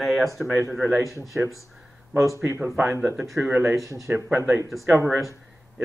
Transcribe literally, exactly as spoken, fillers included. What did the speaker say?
Estimated relationships, most people find that the true relationship, when they discover it,